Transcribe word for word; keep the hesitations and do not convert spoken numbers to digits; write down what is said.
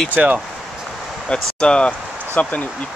Detail. That's uh, something that you